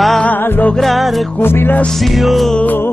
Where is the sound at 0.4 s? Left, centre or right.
Left.